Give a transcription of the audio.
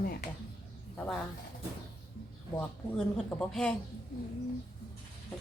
แม่ จ้ะแต่ว่า บอกผู้อื่นเพิ่นก็บ่แพง อืม